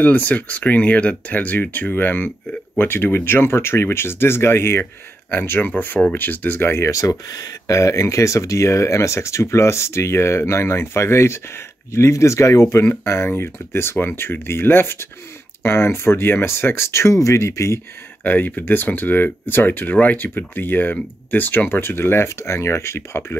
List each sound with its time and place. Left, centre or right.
0.0 s speech: left
6.9 s speech: left
18.2 s speech: centre